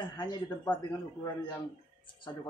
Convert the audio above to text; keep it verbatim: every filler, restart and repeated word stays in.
Hanya di tempat dengan ukuran yang satu.